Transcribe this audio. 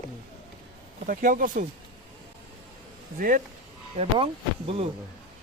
কথা খেয়াল করছো? রেড এবং ব্লু।